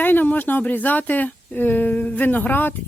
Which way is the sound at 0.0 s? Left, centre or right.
Left.